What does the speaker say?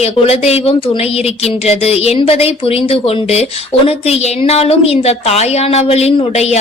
குலதெய்வம் துணை இருக்கின்றது என்பதை புரிந்து கொண்டு உனக்கு என்னாலும் இந்த தாயானவளினுடைய